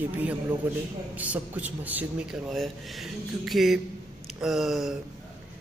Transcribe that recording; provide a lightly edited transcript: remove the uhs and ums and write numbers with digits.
ये भी हम लोगों ने सब कुछ मस्जिद में करवाया है क्योंकि।